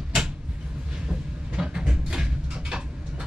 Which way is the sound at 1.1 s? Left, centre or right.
Centre.